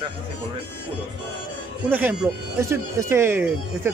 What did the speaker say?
Trajes en colores oscuros. Un ejemplo, este